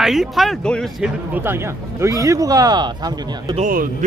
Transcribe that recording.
아, 18? 너 여기서 제일 노땅이야. 여기 19가 4학년이야. 너.